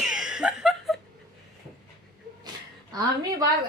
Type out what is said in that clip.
আমি।